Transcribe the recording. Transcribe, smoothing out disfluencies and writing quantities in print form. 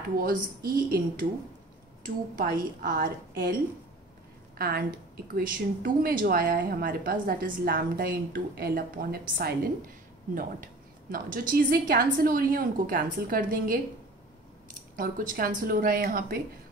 Was E into 2 pi r L and equation 2 में जो आया है हमारे पास, that is lambda into L upon epsilon naught. Now जो चीज़ें कैंसिल हो रही हैं उनको कैंसिल कर देंगे और कुछ कैंसिल हो रहा है यहाँ पे।